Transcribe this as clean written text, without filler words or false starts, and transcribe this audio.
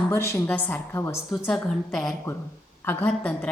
सांबर शिंगासारखा वस्तूचा घन तयार करून आघाततंत्राचे.